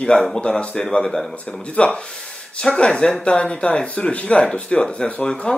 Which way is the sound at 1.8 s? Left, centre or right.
Left.